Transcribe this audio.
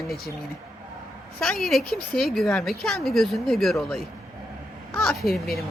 Anneciğim yine. Sen yine kimseye güvenme. Kendi gözünle gör olayı. Aferin benim.